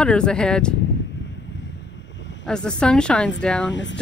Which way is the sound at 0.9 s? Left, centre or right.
Left.